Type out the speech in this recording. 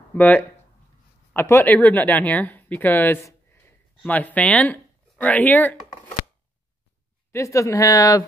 But I put a rivnut down here because my fan right here, this doesn't have